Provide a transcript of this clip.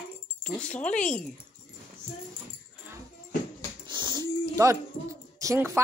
Do slowly. The King.